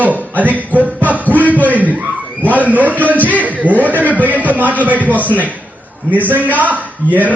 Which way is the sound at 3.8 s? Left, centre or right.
Right.